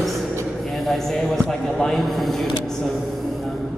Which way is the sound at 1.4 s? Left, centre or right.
Centre.